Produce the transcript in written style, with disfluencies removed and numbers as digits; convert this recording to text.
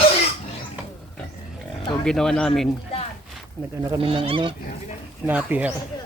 So ginawa namin, nag-ano kami ng ano, napier.